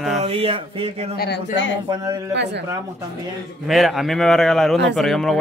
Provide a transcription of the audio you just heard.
Todavía, fíjate que nos encontramos un panadero y le compramos también. Mira, a mí me va a regalar uno, pero yo me lo voy